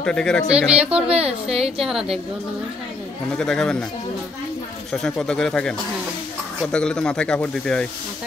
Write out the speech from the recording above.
ঢেকে রাখছেন কেন? যে বিয়ে করবে সেই চেহারা দেখবে, অন্য মানুষ চেহারা দেখবে অন্যকে দেখাবেন না? সবসময় পর্দা করে থাকেন? পর্দা করলে তো মাথায় কাপড় দিতে হয়। মাথায়।